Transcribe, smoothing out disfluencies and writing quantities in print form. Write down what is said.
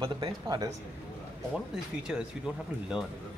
But the best part is, all of these features you don't have to learn.